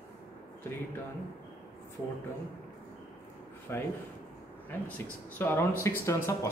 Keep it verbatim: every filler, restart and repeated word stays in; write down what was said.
Three turn, four turn, five and six. So around six turns are possible.